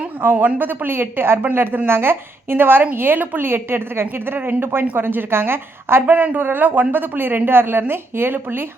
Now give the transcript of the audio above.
9.8 அர்பனில் எடுத்திருந்தாங்க. இந்த வாரம் 7.8 எடுத்திருக்காங்க. கிட்டத்தட்ட 2 பாயிண்ட் குறைஞ்சிருக்காங்க. Urban and ரூரலில் 9.26லேருந்து 7.